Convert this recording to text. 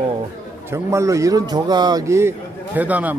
정말로 이런 조각이 대단합니다.